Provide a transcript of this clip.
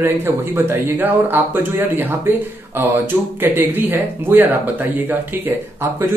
Rank है वही बताइएगा, और आपका जो यार यहाँ पे जो कैटेगरी है वो यार आप बताइएगा, ठीक है। आपका जो